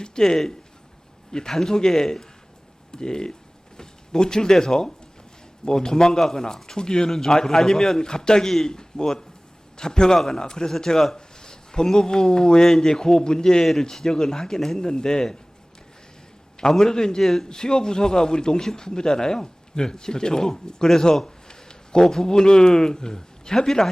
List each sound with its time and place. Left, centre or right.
0.0 s a man's voice: centre
16.6 s a man's voice: centre